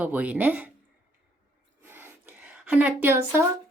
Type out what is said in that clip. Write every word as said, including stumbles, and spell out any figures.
보이네. 하나 떼어서.